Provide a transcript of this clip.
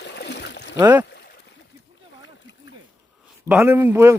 에? 많으면 모양.